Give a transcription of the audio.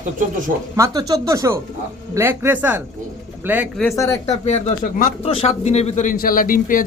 তো 1400। মাত্র 1400। Black racer, black racer একটা পেয়ার দর্শক, মাত্র 7 দিনের ভিতরে ইনশাল্লাহ ডিম পেয়ে।